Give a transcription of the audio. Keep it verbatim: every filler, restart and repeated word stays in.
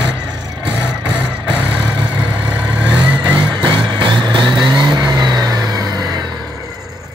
(no speech)